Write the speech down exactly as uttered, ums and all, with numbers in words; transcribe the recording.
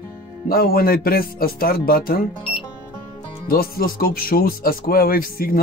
Now when I press a start button, the oscilloscope shows a square wave signal.